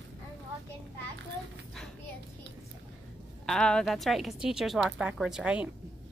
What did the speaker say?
I'm walking backwards to be a teacher. Oh, that's right, because teachers walk backwards, right?